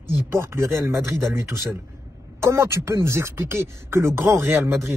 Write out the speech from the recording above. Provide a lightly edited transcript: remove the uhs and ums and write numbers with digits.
Il porte le Real Madrid à lui tout seul. Comment tu peux nous expliquer que le grand Real Madrid